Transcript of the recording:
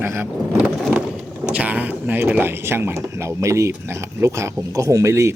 นะครับ ช้าไม่เป็นไรช่างมันเราไม่รีบนะครับ ลูกค้าผมก็คงไม่รีบ